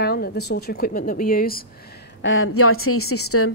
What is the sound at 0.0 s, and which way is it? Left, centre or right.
Speech, left.